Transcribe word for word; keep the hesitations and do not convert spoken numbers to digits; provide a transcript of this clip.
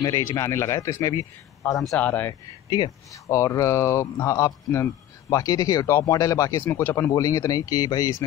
में रेंज में आने लगा है, तो इसमें भी आराम से आ रहा है, ठीक है। और हाँ आप बाकी देखिए टॉप मॉडल है, बाकी इसमें कुछ अपन बोलेंगे तो नहीं कि भाई इसमें।